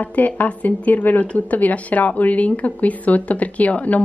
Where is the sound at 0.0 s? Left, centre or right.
Left.